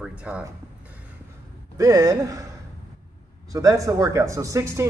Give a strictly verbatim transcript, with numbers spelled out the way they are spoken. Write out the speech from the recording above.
Time. Then, so that's the workout. So sixteen.